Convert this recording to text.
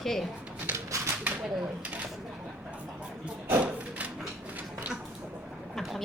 เค ไปเลย มา